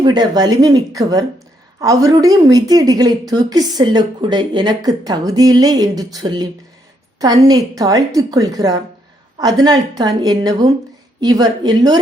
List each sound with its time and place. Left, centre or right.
0.0 s a woman's voice: centre